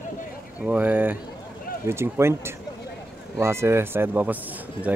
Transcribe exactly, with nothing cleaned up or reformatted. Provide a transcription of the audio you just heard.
वो है reaching point, वहाँ से शायद वापस जाए।